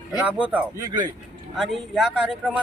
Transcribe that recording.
राबवत आहोत. आणि या कार्यक्रमात.